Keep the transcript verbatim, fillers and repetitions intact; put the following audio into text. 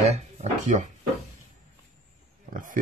Aqui, ó. É.